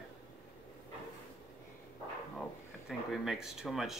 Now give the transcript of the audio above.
Oh, I think we mixed too much